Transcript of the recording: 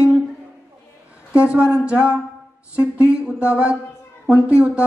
Keshavanand Jha, Siddhi Udawat, Unti.